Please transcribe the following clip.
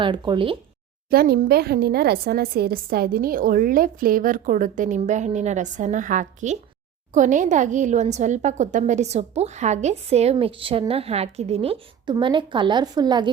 ಮಾಡ್ಕೊಳ್ಳಿ. ಈಗ ನಿಂಬೆಹಣ್ಣಿನ ರಸನ ಸೇರಿಸ್ತಾ ಇದ್ದೀನಿ. ಒಳ್ಳೆ ಫ್ಲೇವರ್ ಕೊಡುತ್ತೆ ನಿಂಬೆಹಣ್ಣಿನ ರಸನ ಹಾಕಿ. ಕೊನೆಯದಾಗಿ ಇಲ್ಲಿ ಒಂದು ಸ್ವಲ್ಪ ಕೊತ್ತಂಬರಿ ಸೊಪ್ಪು ಹಾಗೆ ಸೇವ್ ಮಿಕ್ಸ್ಚರ್ನ ಹಾಕಿದ್ದೀನಿ. ತುಂಬಾ ಕಲರ್ಫುಲ್ಲಾಗಿ.